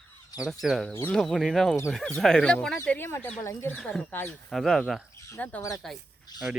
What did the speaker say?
உடச்சிடாத, உள்ளே போனீங்கன்னா இதாயிரும். உள்ள போனா தெரிய மாட்டேன் போல. இங்க இருக்கு பாருங்க காய். அதான் அதான். இதான் துவரக்காய். அப்படி.